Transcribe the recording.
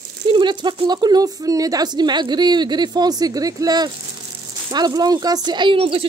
كاين ولات تبارك الله كلهم في هذا عاوتاني مع gris، gris foncé، gris clair، مع ال blanc cassé، اي لون بغيتو.